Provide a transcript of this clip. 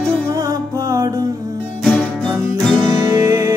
பாடும்.